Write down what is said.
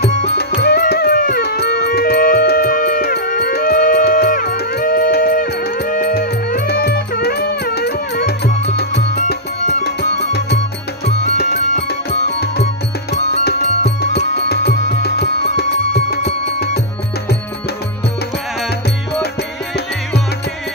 (no speech)